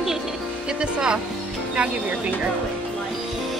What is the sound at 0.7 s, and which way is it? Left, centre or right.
Speech, right.